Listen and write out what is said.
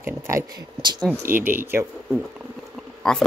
5. Off.